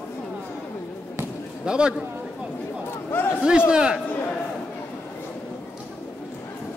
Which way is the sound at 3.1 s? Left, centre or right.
Left.